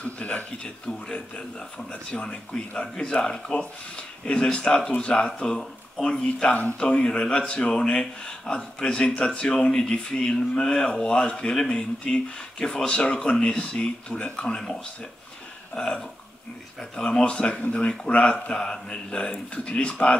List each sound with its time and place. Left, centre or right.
0.0 s speech: left; by 6.2 s centre
6.8 s speech: centre